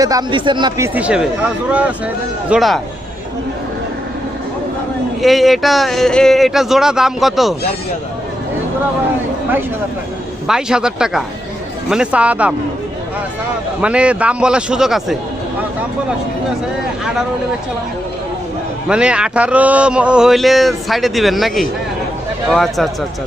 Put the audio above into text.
দাম দিচ্ছেন না পিস হিসেবে? জোড়া। এটা জোড়া দাম কত? 22,000 টাকা। মানে চা দাম, মানে দাম বলার সুযোগ আছে? মানে 18 হইলে সাইডে দিবেন নাকি? ও আচ্ছা আচ্ছা আচ্ছা।